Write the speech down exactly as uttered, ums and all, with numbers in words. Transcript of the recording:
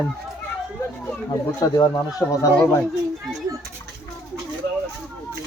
আর ভোটটা দেওয়ার মানুষটা প্রচার করবেন।